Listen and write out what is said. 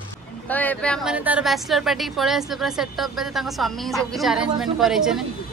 ତ ଏବେ ଆମମାନେ ତାର ବ୍ୟାଚଲର ପାର୍ଟି ପଳେଇ ଆସିଲେ। ପୁରା ସେଟଅପ୍ ତାଙ୍କ ସ୍ୱାମୀ ସବୁ କିଛି ଆରେଞ୍ଜମେଣ୍ଟ କରେଇଛନ୍ତି।